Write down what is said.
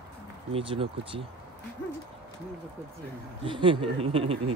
Mizuno kuchi.